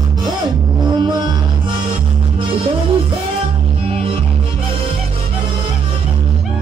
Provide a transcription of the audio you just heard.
¡Ay, no más! ¿Y cómo dice?